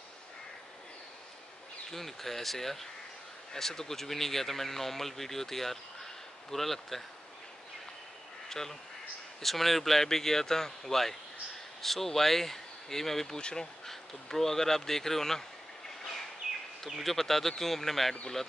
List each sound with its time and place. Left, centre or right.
1.9 s speech: centre
8.5 s speech: centre
13.4 s speech: left
13.8 s speech: centre
16.9 s speech: centre